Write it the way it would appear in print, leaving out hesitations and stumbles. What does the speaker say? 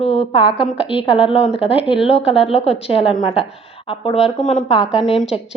పాకం ఈ కలర్లో ఉంది కదా, ఎల్లో కలర్లోకి వచ్చేయాలన్నమాట. అప్పటి వరకు మనం పాకాన్ని ఏం చెక్